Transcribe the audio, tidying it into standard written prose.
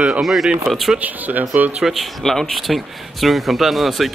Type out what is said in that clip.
Og mødt en fra Twitch, så jeg har fået Twitch Lounge ting. Så nu kan jeg komme derned og se.